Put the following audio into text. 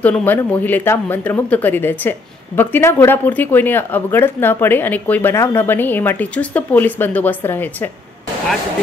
મન મોહી લેતા મંત્રમુગ્ધ કરી દે છે. ભક્તિના ઘોડાપુરથી કોઈને અવગડત ન પડે અને કોઈ બનાવ ન બને એ માટે ચુસ્ત પોલીસ બંદોબસ્ત રહે છે.